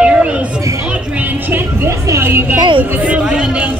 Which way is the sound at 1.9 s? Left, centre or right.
Right.